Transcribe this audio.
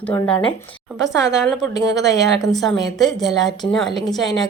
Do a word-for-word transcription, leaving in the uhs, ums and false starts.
അതുകൊണ്ടാണ്. അപ്പോൾ സാധാരണ പുഡിങ്ങൊക്കെ തയ്യാറാക്കുന്ന സമയത്ത് ജലാറ്റിനോ അല്ലെങ്കിൽ ചൈന.